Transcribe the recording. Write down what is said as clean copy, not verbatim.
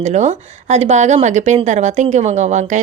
అందులో. అది బాగా మగ్గిపోయిన తర్వాత ఇంక వంకాయ.